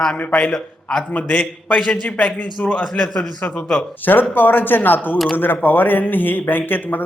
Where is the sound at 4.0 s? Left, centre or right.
Left.